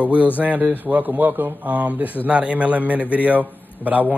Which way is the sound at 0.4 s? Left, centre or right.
Right.